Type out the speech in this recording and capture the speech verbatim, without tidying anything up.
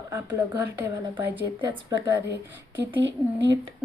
आपलं घर ठेवायला पाहिजे. त्याचप्रकारे किती नीट.